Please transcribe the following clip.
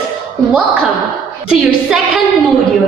Welcome to your second module.